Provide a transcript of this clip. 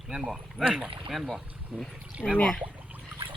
แม่นบ่แม่นบ่แม่นบ่ แม่นบ่ แม่